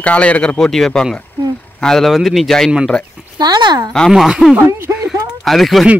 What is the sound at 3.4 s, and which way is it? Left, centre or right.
Speech, right.